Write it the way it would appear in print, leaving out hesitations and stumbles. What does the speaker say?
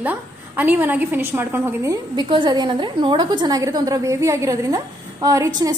ಅನೀವನ್ ಆಗಿ ಫಿನಿಶ್ ಮಾಡ್ಕೊಂಡು ಹೋಗಿದ್ದೀನಿ. Because ಅದೇನಂದ್ರೆ ನೋಡೋಕ್ಕೂ ಚೆನ್ನಾಗಿರುತ್ತೆ, ಒಂಥರ ವೇವಿ ಆಗಿರೋದ್ರಿಂದ ರಿಚ್ನೆಸ್.